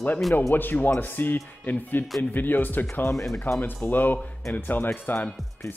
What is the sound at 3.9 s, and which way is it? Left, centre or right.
Speech, left.